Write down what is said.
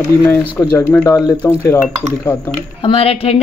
अभी मैं इसको जग में डाल लेता हूँ, फिर आपको दिखाता हूँ। हमारा ठंडा।